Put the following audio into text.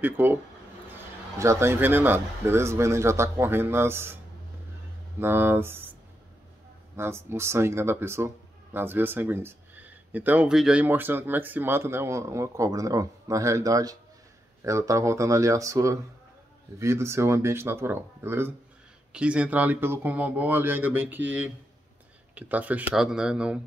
Picou, já tá envenenado, beleza? O veneno já tá correndo no sangue, né, da pessoa, nas veias sanguíneas. Então o vídeo aí mostrando como é que se mata, né, uma cobra, né? Ó, na realidade, ela tá voltando ali à sua vida, seu ambiente natural, beleza? Quis entrar ali pelo Comobó, ali ainda bem que tá fechado, né? Não.